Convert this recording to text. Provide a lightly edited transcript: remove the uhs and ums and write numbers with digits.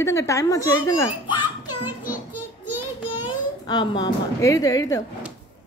எழுதுங்க, டைம் ஆச்சு, எழுதுங்க. ஆமாம் ஆமாம், எழுது எழுது.